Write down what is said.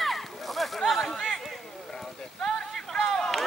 Bravo,